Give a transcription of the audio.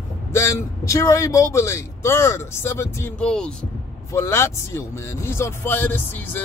Then Ciro Immobile, third, 17 goals for Lazio, man. He's on fire this season.